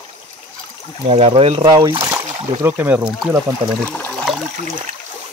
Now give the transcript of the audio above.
Me agarró el rabo y yo creo que me rompió la pantaloneta.